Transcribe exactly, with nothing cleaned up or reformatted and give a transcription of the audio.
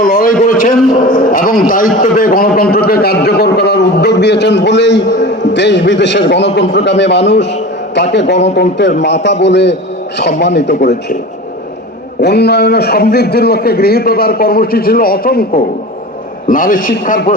লড়াই করেছেন এবং দায়িত্ব পেয়ে গণতন্ত্রকে কার্যকর করার উদ্যোগ নিয়েছেন বলেই দেশ বিদেশের গণতন্ত্রকামী মানুষ তাকে গণতন্ত্রের মাতা বলে সম্মানিত করেছে। উন্নয়ন ও সমৃদ্ধির লক্ষ্যে গৃহীত তার কর্মসূচি ছিল অসংখ্য। নারী শিক্ষার।